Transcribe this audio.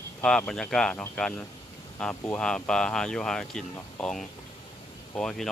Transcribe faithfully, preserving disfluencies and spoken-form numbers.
ภาพบรรยากาศเนาะการหาปูหาปลาหาอยู่หากินเนาะของ พ่อแม่พี่น้อง.